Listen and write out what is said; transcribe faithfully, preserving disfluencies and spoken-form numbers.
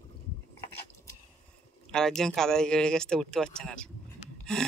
আর একজন কাদায় গেড়ে গেছে, উঠতে পারছে না আর।